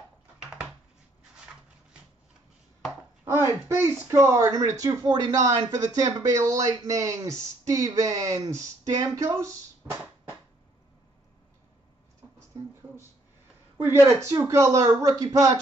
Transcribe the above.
All right, base card number 249 for the Tampa Bay Lightning, Steven Stamkos. We've got a two-color rookie patch.